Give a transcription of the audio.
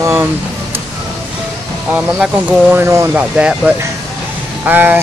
I'm not gonna go on and on about that, but I